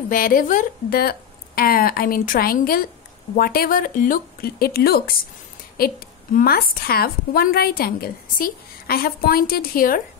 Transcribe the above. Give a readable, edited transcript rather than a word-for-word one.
Wherever the triangle, whatever look it looks, it must have one right angle. See, I have pointed here.